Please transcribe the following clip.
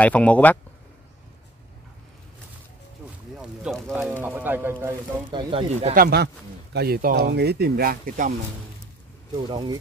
Tại phần mộ của bác. Cây gì? Cây trăm hả? Cây gì to? Đâu nghĩ tìm ra cái trăm này. Chú đâu nghĩ.